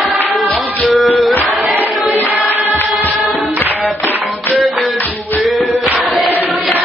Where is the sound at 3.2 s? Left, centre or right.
Centre.